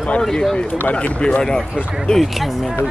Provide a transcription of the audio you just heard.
About to get a bit right now. Do your cameraman, do.